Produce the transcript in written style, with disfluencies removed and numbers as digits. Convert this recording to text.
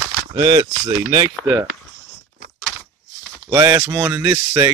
Let's see, next up. Last one in this section.